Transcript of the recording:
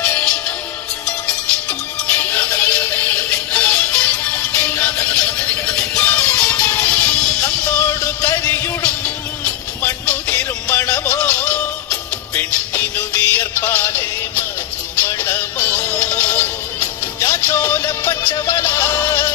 കണ്ണോടു കരിയുടും മണ്ണുതിരും മണമോ, പെണ്ണിനു വിയർപ്പാലേ മധുമണമോ, ഞാച്ചോല പച്ചവള.